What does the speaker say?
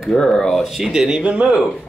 Girl, she didn't even move.